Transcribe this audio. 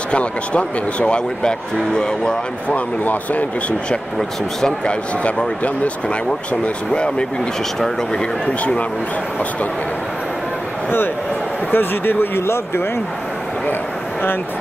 It's kind of like a stuntman. So I went back to where I'm from in Los Angeles and checked with some stunt guys. Said, I've already done this. Can I work some? They said, well, maybe we can get you started over here. Pretty soon I was a stuntman. Really? Because you did what you loved doing. Yeah. And